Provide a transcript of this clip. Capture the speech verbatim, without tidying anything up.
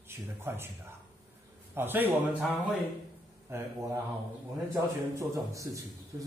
学得快，学得好。啊，所以我们常常会，呃，我啦哈，我们教学生做这种事情，就是。